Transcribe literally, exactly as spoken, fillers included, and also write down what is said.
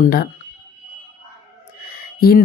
கொண்டான். இந்த.